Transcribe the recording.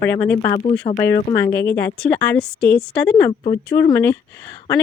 আমাদের বাবু সবাই ওরকম আগে আগে যাচ্ছিলো। আর স্টেজটাতে না প্রচুর মানে অনেক।